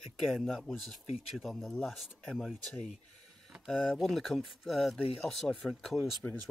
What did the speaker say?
Again, that was featured on the last MOT. One of the offside front coil spring as